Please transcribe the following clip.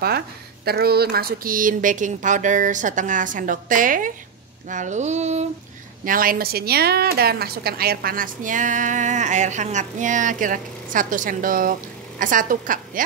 Terus masukin baking powder setengah sendok teh. Lalu nyalain mesinnya dan masukkan air panasnya, air hangatnya kira 1 sendok, 1 cup ya.